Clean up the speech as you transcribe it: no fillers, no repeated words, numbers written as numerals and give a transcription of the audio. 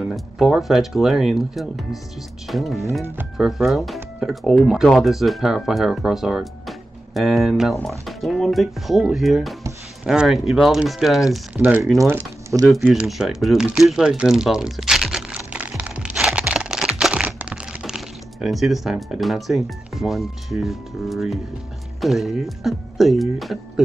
Farfetch Galarian, look how he's just chilling, man. Furfrou. Oh my god, this is a powerful Heracross art. And Malamar. Only one big pull here. Alright, Evolving Skies. No, you know what? We'll do a Fusion Strike. We'll do Fusion Strike, then Evolving Skies. I didn't see this time. I did not see. 1, 2, 3, 3, 3, 3.